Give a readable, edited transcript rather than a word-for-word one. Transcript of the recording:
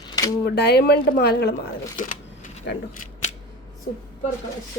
Diamond മാലകൾ മാറി നിൽക്കും. കണ്ടോ, സൂപ്പർ കളക്ഷൻ.